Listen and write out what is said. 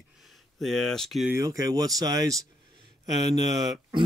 They ask you, okay, what size? And